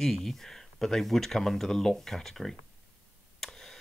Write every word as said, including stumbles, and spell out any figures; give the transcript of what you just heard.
E, but they would come under the lot category.